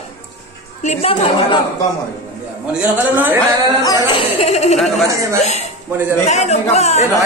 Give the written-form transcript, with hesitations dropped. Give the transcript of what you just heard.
Lip balm হয়, lip balm. মই নিজে লগাই ল'ম নহয়। নাই, নাই, নাই, নাই, লগাই। মই নিজে লগাই। তাই লগোৱা। এই লগাই।